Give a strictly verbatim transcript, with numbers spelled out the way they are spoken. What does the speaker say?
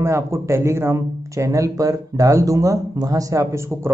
मैं आपको Telegram channel पर डाल दूंगा, वहां से आप इसको।